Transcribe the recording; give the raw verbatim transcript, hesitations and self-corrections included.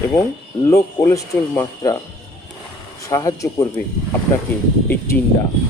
এবং লো কোলেস্ট্রল মাত্রা সাহায্য করবে আপনাকে এই টিন্ডা।